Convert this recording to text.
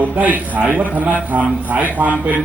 ได้ขายวัฒนธรรม ขายความเป็น